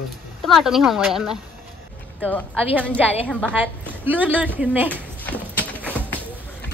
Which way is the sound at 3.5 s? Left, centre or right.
Centre.